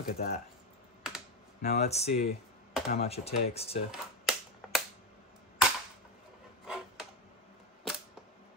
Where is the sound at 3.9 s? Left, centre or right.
Centre.